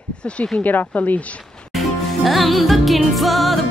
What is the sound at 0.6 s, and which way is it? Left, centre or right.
Speech, left.